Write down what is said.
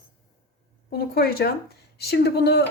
Bunu koyacağım. Şimdi bunu